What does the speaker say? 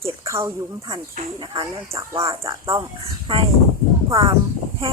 ก็บเข้ายุ้งทันทีนะคะ เนื่องจากว่าจะต้องให้ความแห้